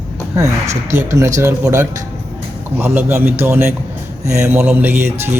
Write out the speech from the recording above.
হ্যাঁ, সত্যি একটা ন্যাচারাল প্রোডাক্ট, খুব ভালো লাগবে। আমি তো অনেক মলম লাগিয়েছি।